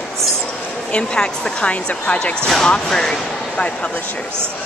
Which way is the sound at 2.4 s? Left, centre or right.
Centre.